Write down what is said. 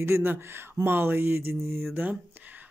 Или на малоедении, да.